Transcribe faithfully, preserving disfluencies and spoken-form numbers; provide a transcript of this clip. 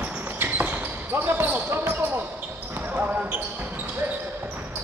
Dobra pomoc, dobra pomoc!